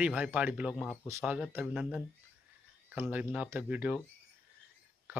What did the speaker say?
भाई पहाड़ी ब्लॉग में आपको स्वागत अभिनंदन। कल लगना आप वीडियो।